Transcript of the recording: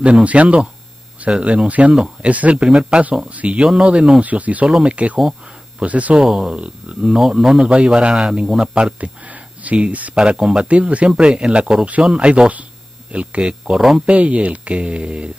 Denunciando, o sea, denunciando. Ese es el primer paso. Si yo no denuncio, si solo me quejo, pues eso no nos va a llevar a ninguna parte. Si para combatir siempre en la corrupción hay dos, el que corrompe y el que